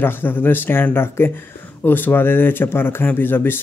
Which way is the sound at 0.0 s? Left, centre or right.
Left.